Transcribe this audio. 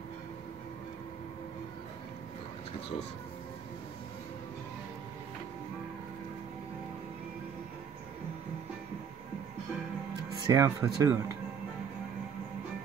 So, jetzt geht's los. Sehr verzögert.